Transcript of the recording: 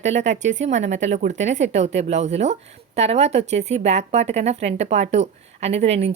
మెథడ్లో కట్ చేసి మన మెథడ్లో కుడితేనే సెట్ అవుతాయి బ్లౌజులు. తర్వాత వచ్చేసి బ్యాక్ పార్ట్ కన్నా ఫ్రంట్ పార్ట్ అనేది 2.